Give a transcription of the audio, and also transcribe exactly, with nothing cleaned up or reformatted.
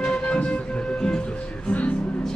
話先が時に。